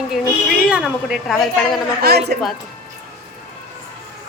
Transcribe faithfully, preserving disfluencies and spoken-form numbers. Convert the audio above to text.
நீங்கள் இன்னும் ஃபுல்லாக நம்ம கூட ட்ராவல் பண்ணுங்க. நம்ம கோயிலுக்கு பார்க்கலாம்.